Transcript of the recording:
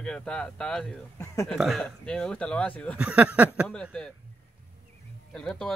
Está ácido. A mí me gusta lo ácido. Hombre, el reto va